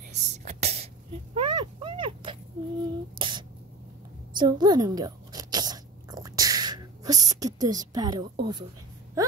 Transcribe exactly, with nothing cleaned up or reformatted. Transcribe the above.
So let him go. Let's get this battle over with.